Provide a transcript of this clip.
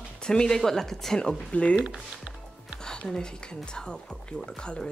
To me, they got like a tint of blue. I don't know if you can tell properly what the color